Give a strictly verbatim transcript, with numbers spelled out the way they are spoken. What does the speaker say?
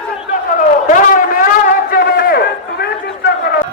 তোমার মেয়েও হচ্ছে বড়। তুমি চিন্তা করো।